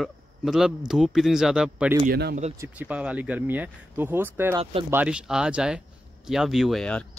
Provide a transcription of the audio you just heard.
मतलब धूप इतनी ज़्यादा पड़ी हुई है ना, मतलब चिपचिपा वाली गर्मी है, तो हो सकता है रात तक बारिश आ जाए। क्या व्यू है यार।